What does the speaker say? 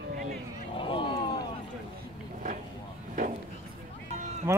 Come on.